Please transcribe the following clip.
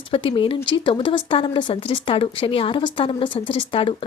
బృహస్పతి మే నుంచి 9వ స్థానంలో సంచరిస్తాడు. శని 6వ స్థానంలో సంచరిస్తాడు.